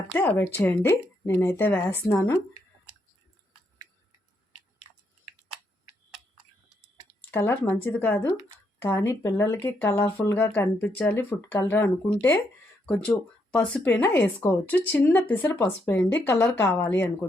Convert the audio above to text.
లేకపోతే అవాయిడ్ చేయండి. నేనైతే వేస్తున్నాను. కలర్ మంచిది కాదు, కానీ పిల్లలకి కలర్ఫుల్గా కనిపించాలి ఫుడ్ కలర్ అనుకుంటే కొంచెం పసుపైనా వేసుకోవచ్చు. చిన్న పిసరు పసుపు వేయండి కలర్ కావాలి అనుకుంటే.